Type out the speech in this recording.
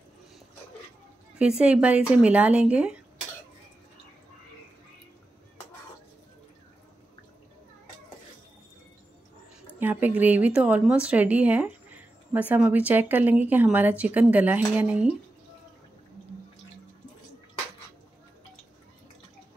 फिर से एक बार इसे मिला लेंगे। यहाँ पे ग्रेवी तो ऑलमोस्ट रेडी है, बस हम अभी चेक कर लेंगे कि हमारा चिकन गला है या नहीं।